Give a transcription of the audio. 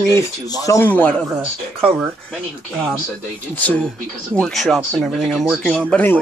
Somewhat of a cover. It's a workshop and everything I'm working on. But anyway.